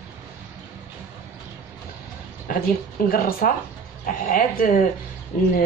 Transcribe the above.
غادي نقرصها عاد.